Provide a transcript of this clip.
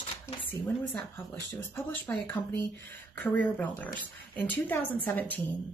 Let's see, when was that published? It was published by a company, CareerBuilders, in 2017.